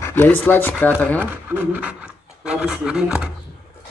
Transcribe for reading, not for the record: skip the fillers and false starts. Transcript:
E é desse lado de cá, tá vendo? Uhum. Lado esquerdo, né?